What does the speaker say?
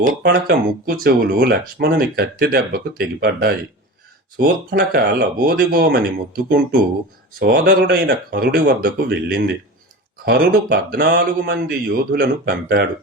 శూర్పణఖ ముక్కు చెవులు లక్ష్మణుని కత్తి దెబ్బకు తెగిపడ్డాయి. శూర్పణఖ లబోదిబోమని మొత్తుకుంటూ సోదరుడైన ఖరుడి వద్దకు వెళ్ళింది. ఖరుడు 14 మంది యోధులను పంపాడు.